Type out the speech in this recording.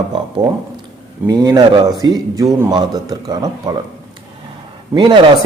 பார்ப்போம். மீன ராசி ஜூன் மாதத்திற்கான பலன். மீன ராசி.